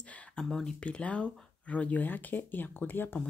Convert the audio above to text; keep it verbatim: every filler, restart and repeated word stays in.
Ambao ni pilau, rojo yake ya kulia pamoja.